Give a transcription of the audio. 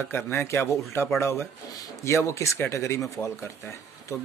करना है क्या वो उल्टा पड़ा हुआ है या वो किस कैटेगरी में फॉल करता है। तो।